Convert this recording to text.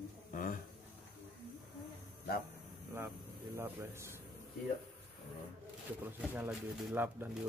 Hah? Lap. Lap, dilap guys. Iya. Itu prosesnya lagi dilap dan di.